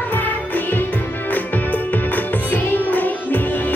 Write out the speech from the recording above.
Happy. Sing with me.